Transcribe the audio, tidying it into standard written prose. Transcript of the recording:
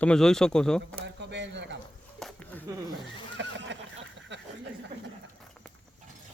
તમે જોઈ શકો છો.